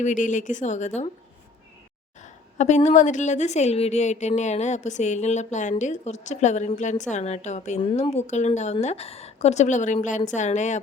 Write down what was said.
വീഡിയോയിലേക്ക് സ്വാഗതം. അപ്പോൾ ഇന്നും വന്നിട്ടുള്ളത് സെയിൽ വീഡിയോ ആയിട്ട് തന്നെയാണ്. അപ്പോൾ സെയിലിനുള്ള പ്ലാന്റ് കുറച്ച് ഫ്ലവറിങ് പ്ലാന്റ്സ് ആണ് കേട്ടോ. അപ്പോൾ എന്നും പൂക്കളുണ്ടാവുന്ന കുറച്ച് ഫ്ലവറിങ് പ്ലാന്റ്സ് ആണ്.